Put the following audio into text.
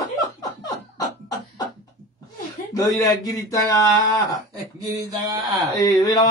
Ndoire ngiritaga. Ngiritaga. Ĩĩ, wĩra.